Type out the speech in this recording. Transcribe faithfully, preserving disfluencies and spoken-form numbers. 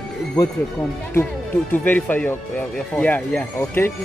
Bought a phone. To, to, to verify your, your, your phone. Yeah, yeah. Okay.